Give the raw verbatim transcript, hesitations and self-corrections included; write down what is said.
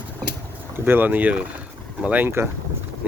Кобила не є маленька.